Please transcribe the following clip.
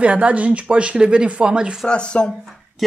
Verdade, a gente pode escrever em forma de fração, que